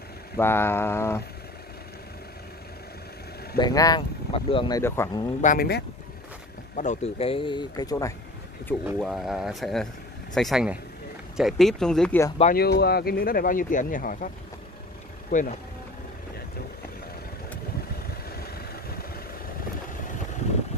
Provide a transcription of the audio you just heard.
Và bề ngang mặt đường này được khoảng 30 m. Bắt đầu từ cái chỗ này, cái trụ xanh xanh này, chạy tiếp xuống dưới kia. Bao nhiêu cái miếng đất này bao nhiêu tiền nhỉ, hỏi phát quên rồi.